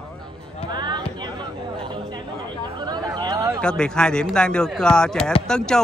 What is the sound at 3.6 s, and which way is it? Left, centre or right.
Speech, centre.